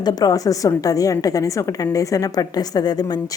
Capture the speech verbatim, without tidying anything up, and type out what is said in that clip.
Process ఉంటుంది. అంటే కనీసం ఒక టెన్ డేస్ అయినా పట్టేస్తుంది అది మంచి.